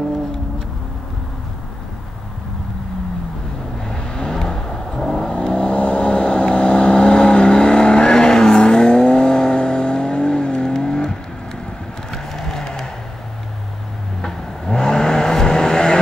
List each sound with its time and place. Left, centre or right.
3.8 s vehicle: centre
5.8 s vehicle: left
12.1 s a sound: centre
14.2 s vehicle: centre